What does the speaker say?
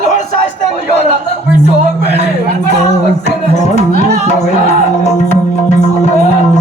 ಹೊಡೆದು ಸಾಯಿಸ್ತೇನೆ. ಅಯ್ಯೋ, ನನ್ನನ್ನು ಬಿಟ್ಟು ಹೋಗ್ಬೇಡಿ. ಬರ್ತೇನೆ.